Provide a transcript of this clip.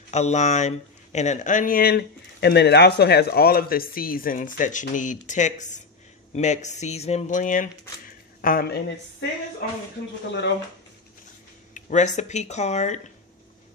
A lime, and an onion. And then it also has all of the seasons that you need. Tex-Mex seasoning blend. And it says on it comes with a little recipe card.